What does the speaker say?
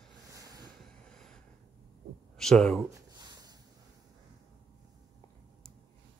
So.